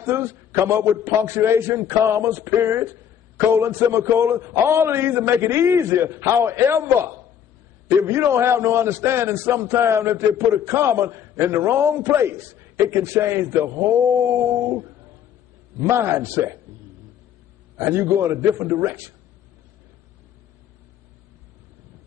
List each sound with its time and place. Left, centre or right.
0.0 s a man's voice: right
15.8 s a man's voice: right
17.7 s a man's voice: right